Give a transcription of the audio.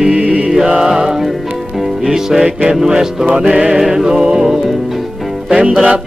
Y sé que nuestro anhelo tendrá.